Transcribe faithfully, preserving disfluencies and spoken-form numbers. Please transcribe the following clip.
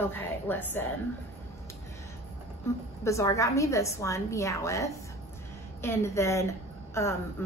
Okay, listen. Bazaar got me this one, Meowth, and then um,